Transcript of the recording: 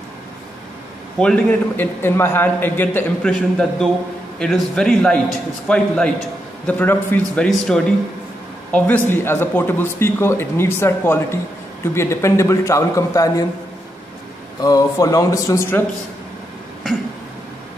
Holding it in my hand, I get the impression that though it is very light, it's quite light, the product feels very sturdy. Obviously, as a portable speaker, it needs that quality to be a dependable travel companion for long distance trips.